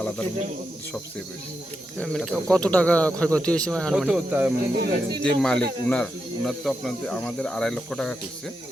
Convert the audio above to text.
আলাদা রুম সব সেভ হয়েছে। মানে কত টাকা ক্ষয়ক্ষতি হয়েছে আনুমানিক? কত যে মালিক উনার তো আপনাদের আমাদের 2.5 লক্ষ টাকা করছে।